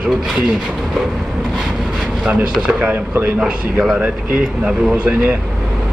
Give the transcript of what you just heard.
Rzutki. Tam jeszcze czekają w kolejności galaretki na wyłożenie.